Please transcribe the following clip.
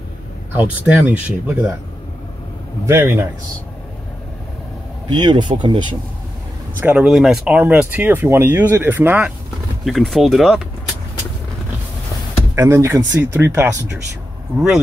Outstanding shape. Look at that. Very nice. Beautiful condition. It's got a really nice armrest here if you want to use it. If not, you can fold it up and then you can seat three passengers. Really